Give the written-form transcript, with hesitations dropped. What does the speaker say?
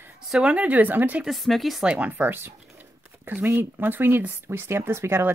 So what I'm going to do is I'm going to take this Smoky Slate one first, because once we stamp this, we got to let